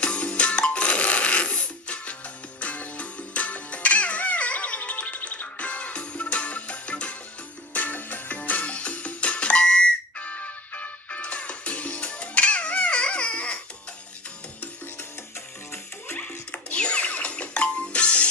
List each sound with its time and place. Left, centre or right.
0.0 s music: centre
16.1 s music: left